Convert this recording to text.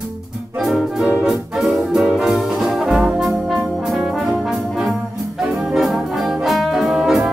(no speech)